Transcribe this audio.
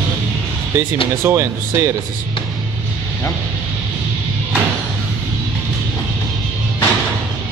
Esimene soojendusseeria siis. Jah.